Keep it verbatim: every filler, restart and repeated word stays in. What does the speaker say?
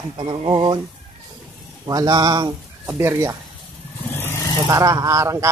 Panahon, walang aberya. So tara, aarangkada.